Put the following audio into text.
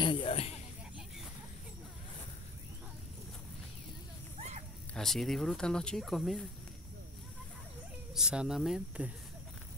Ay, ay. Así disfrutan los chicos, miren. Sanamente.